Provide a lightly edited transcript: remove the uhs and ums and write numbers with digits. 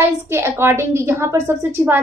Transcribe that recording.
इसके अकॉर्डिंग यहाँ पर सबसे अच्छी बात।